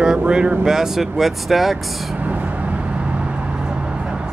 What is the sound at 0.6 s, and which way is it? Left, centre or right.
Speech, centre.